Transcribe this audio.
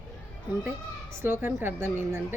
అంటే శ్లోకానికి అర్థం ఏంటంటే.